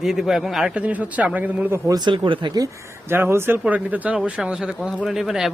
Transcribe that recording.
দিয়ে দিব। এবং আরেকটা জিনিস হচ্ছে, আমরা কিন্তু মূলত হোলসেল করে থাকি। যারা হোলসেল প্রোডাক্ট নিতে চান অবশ্যই আমাদের সাথে কথা বলে নেবেন।